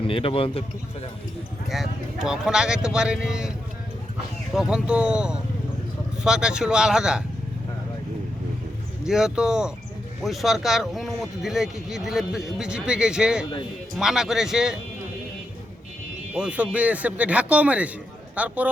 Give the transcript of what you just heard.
এটা বলেন তো একটু। তখন আগাইতে পারেনি, তখন তো সরকার ছিল আলাদা। যেহেতু ওই সরকার অনুমতি দিলে কি কি দিলে, বিজেপি গেছে, মানা করেছে, ওইসব বিএসএফকে ধাক্কাও মেরেছে, তারপরও।